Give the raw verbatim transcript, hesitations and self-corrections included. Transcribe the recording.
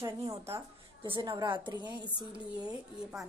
नहीं होता, जैसे नवरात्रि है, इसीलिए ये पानी।